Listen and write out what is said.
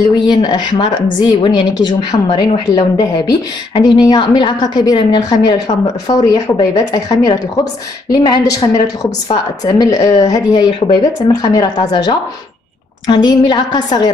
لوين أحمر مزيون، يعني كيجيو محمرين واحد اللون ذهبي. عندي هنايا ملعقة كبيرة من الخميره الفورية حبيبات، اي خميره الخبز. اللي ما عندهاش خميره الخبز فتعمل هذه هي الحبيبات، تعمل خميره طازجه. عندي ملعقة صغيرة.